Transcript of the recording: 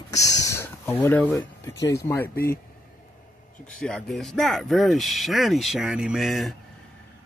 Or whatever the case might be. You can see, I guess, not very shiny, shiny, man.